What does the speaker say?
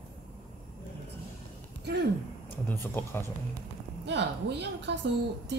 I don't support cars. Yeah, 我一样 cast.